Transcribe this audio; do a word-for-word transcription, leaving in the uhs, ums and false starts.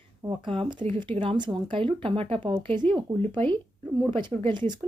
ఒక three fifty grams వంకాయలు, టమాటా పావు కేజీ, ఒక ఉల్లిపాయ, మూడు పచ్చిమిరపకాయలు తీసుకుని.